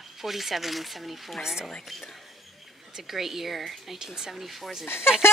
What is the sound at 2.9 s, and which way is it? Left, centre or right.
Speech, centre.